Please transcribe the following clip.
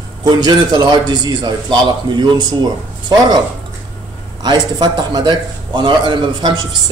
Congenital heart disease هيطلع لك مليون صوره، اتفرج. عايز تفتح مدارك، وأنا ما بفهمش في.